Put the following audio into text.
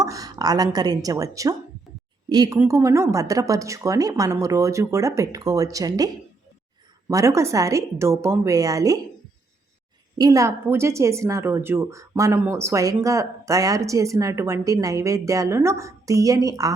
అలంకరించవచ్చు. ఈ కుంకుమను భద్రపరుచుకొని మనము రోజు కూడా పెట్టుకోవచ్చండి. మరొకసారి ధూపం వేయాలి. ఇలా పూజ చేసిన రోజు మనము స్వయంగా తయారు చేసినటువంటి నైవేద్యాలను తీయని.